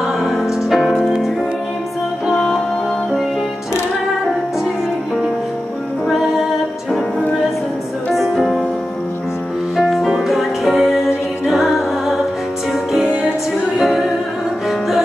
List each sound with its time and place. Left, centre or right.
0.0 s music: centre
8.1 s music: centre
9.8 s music: centre
13.7 s music: centre